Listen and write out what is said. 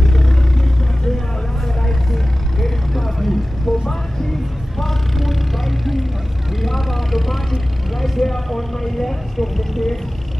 For munchies, fast food, biting, we have our nomadic right there on my left of the stage.